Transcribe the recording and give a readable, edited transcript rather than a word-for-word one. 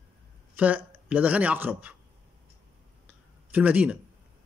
فلدغني عقرب في المدينة.